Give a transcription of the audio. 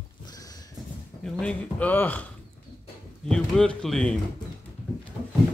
You make, you were clean.